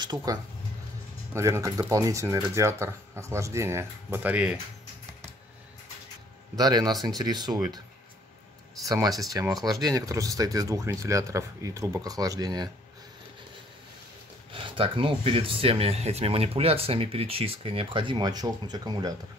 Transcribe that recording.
Штука, наверное, как дополнительный радиатор охлаждения батареи. Далее нас интересует сама система охлаждения, которая состоит из двух вентиляторов и трубок охлаждения. Так, ну перед всеми этими манипуляциями, перед чисткой необходимо отщелкнуть аккумулятор.